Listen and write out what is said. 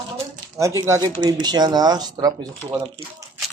Check natin previous niya na strap, may suksukan ng pick.